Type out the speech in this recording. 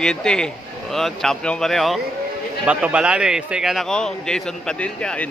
Siguiente. Oh, champion pareho. Bato Balani, second ako, Jason Padilla.